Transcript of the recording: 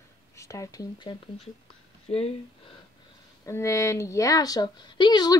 Tag Team Championship. Yeah. And then, yeah, so I think this is